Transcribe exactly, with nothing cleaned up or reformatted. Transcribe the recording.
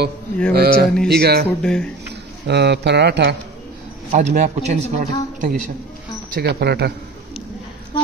ये भाई चाइनीज ಈಗ फूड है। पराठा। आज मैं आपको चाइनीज पराठा। Thank you. ठीक है, पराठा।